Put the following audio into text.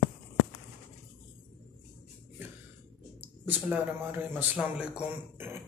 बिस्मिल्लाहिर्रहमानिर्रहीम। अस्सलाम वालेकुम।